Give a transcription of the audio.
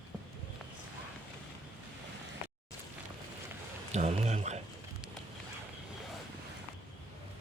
หน่องามค่ะ